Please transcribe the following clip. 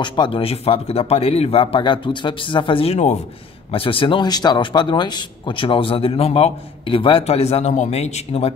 Os padrões de fábrica do aparelho, ele vai apagar tudo, você vai precisar fazer de novo. Mas se você não restaurar os padrões, continuar usando ele normal, ele vai atualizar normalmente e não vai